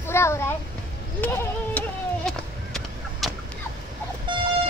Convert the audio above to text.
पूरा हो रहा है। ये।